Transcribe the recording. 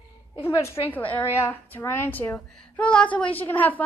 You can build a sprinkler area to run into. There are lots of ways you can have fun.